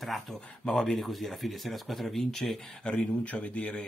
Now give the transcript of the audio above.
Ma va bene così, alla fine se la squadra vince rinuncio a vedere.